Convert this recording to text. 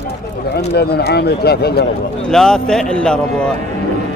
العملة العامل 3 الا ربع. 3 الا ربع.